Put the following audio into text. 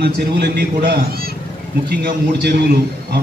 చెరువులన్నీ కూడా ముఖ్యంగా 3 చెరువులు.